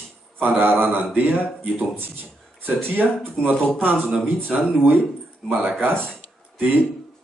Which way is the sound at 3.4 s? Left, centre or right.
Centre.